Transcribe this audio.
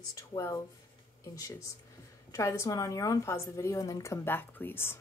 Is 12 inches. Try this one on your own, pause the video, and then come back, please.